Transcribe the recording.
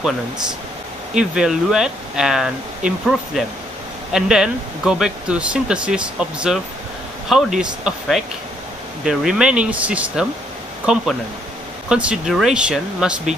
Components, evaluate and improve them, and then go back to synthesis, observe how this affect the remaining system component. Consideration must be